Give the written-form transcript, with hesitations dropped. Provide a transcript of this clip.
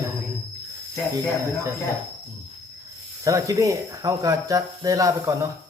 แซ่บแซ่บพี่น้องแซ่บ สำหรับคลิปนี้เฮาก็จะได้ลาไปก่อนเนาะ